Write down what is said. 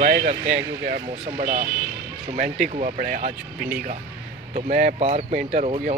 करते हैं क्योंकि अब मौसम बड़ा रोमांटिक हुआ पड़ा है आज पिंडी का। तो मैं पार्क में इंटर हो गया हूँ।